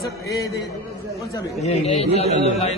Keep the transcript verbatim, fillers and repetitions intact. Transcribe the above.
ये ये कौन सा? ये।